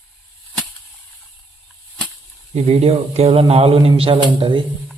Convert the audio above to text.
ఈ వీడియో కేవలం 4 నిమిషాలే ఉంటుంది.